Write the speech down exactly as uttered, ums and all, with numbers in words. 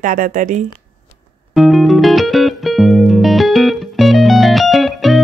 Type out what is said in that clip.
তাড়াতাড়ি।